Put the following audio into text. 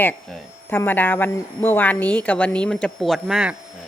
ก ใช่ ธรรมดาวันเมื่อวานนี้กับวันนี้มันจะปวดมาก ใช่